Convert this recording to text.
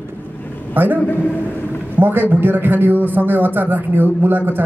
होइन? मकै भुटेर खाने हो, सँगै अचार राख्ने हो, मुलाको।